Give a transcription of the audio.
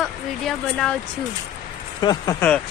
Video બનાવું છું.